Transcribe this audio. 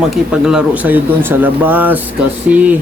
Makipaglaro sa'yo doon sa labas kasi.